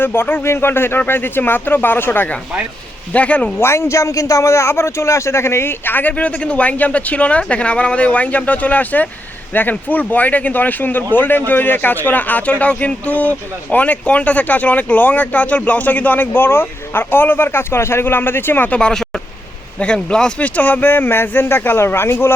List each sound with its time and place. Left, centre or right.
0.0 s speech: left
3.1 s speech: left
3.6 s speech: left
18.7 s speech: centre
20.4 s speech: left